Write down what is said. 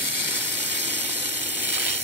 (no speech)